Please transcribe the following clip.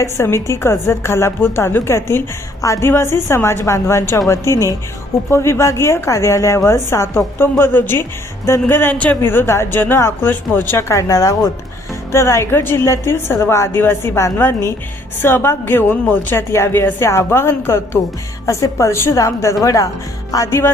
समिती कर्जत खालापूर तालुक्यातील आदिवासी समाज बांधवांच्या वतीने उपविभागीय कार्यालयावर 7 ऑक्टोबर रोजी धनगरांच्या विरोधात जन आक्रोश मोर्चा काढणार आहोत. तर रायगड जिल्ह्यातील सर्व आदिवासी बांधवांनी सहभाग घेऊन मोर्चात यावे असे आवाहन करतो, असे परशुराम दरवडा आदिवासी.